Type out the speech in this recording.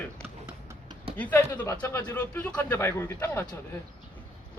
인사이드도 마찬가지로 뾰족한 데 말고 여기 딱 맞춰야 돼.